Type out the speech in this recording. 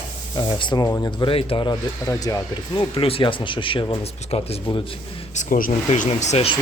Встановлення дверей та радіаторів. Ну, плюс ясно, що ще вони спускатись будуть з кожним тижнем все швидше.